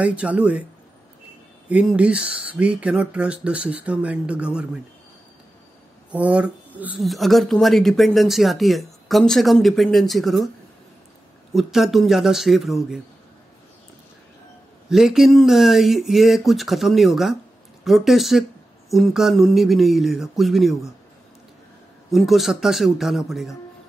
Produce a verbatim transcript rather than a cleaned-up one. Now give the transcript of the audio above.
चालू है। In this we cannot trust the system and the government. और अगर तुम्हारी डिपेंडेंसी आती है, कम से कम डिपेंडेंसी करो, उतना तुम ज़्यादा सेफ रहोगे। लेकिन ये कुछ ख़त्म नहीं होगा। प्रोटेस्ट से उनका नुन्नी भी नहीं हिलेगा, कुछ भी नहीं होगा, उनको सत्ता से उठाना पड़ेगा।